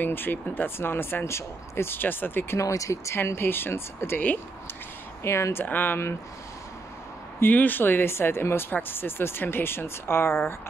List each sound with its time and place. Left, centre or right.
0.0 s speech: left
2.5 s speech: left
3.3 s speech: left
5.2 s speech: left
7.3 s speech: left